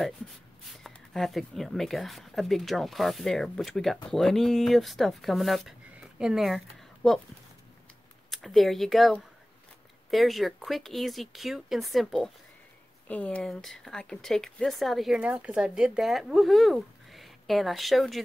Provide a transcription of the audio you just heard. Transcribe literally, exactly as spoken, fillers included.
I have to, you know, make a, a big journal card for there, which we got plenty of stuff coming up in there. Well, there you go. There's your quick, easy, cute, and simple. And I can take this out of here now because I did that. Woohoo! And I showed you.